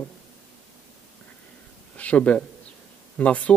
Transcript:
Щоб насос.